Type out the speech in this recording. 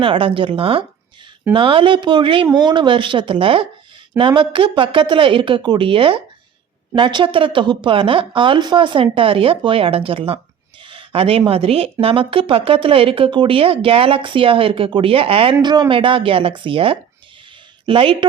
அடைஞ்சிடலாம். 4.3 வருஷத்தில் நமக்கு பக்கத்தில் இருக்கக்கூடிய நட்சத்திர தொகுப்பான ஆல்ஃபா சென்டாரியை போய் அடைஞ்சிடலாம். அதே மாதிரி நமக்கு பக்கத்தில் இருக்கக்கூடிய கேலக்சியாக இருக்கக்கூடிய ஆண்ட்ரோமெடா கேலக்சியை லைட்டோட